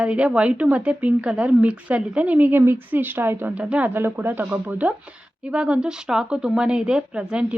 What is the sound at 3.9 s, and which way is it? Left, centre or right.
A woman's voice, right.